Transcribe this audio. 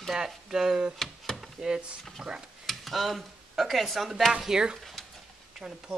That, it's crap. Okay, so on the back here, I'm trying to pull.